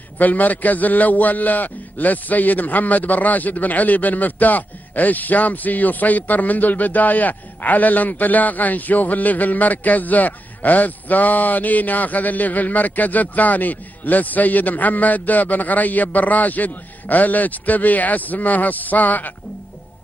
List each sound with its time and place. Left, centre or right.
0.2 s a man's voice: left